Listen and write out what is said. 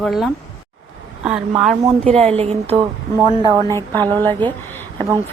করলাম। আর মার মন্দিরে আইলে কিন্তু মনটা অনেক ভালো লাগে এবং।